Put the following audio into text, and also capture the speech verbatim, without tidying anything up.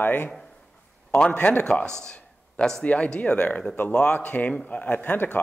On Pentecost. That's the idea there, that the law came at Pentecost.